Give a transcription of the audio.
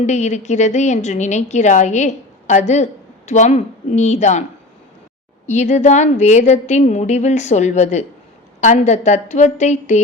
இருக்கிறது என்று நினைக்கிறாயே, அது துவம் நீதான். இதுதான் வேதத்தின் முடிவில் சொல்வது. அந்த தத்துவத்தை.